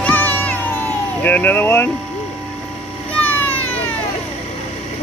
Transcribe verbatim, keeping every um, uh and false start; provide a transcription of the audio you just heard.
You get another one?